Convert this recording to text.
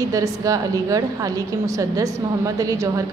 दरसगाह अलीगढ़, हाली की मुसद्दस, मोहम्मद अली जौहर।